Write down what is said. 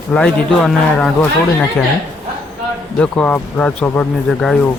લાવી દીધું અને રાંધવા છોડી નાખ્યા છે. દેખો, આ રાજ સૌભાગની જે ગાયો.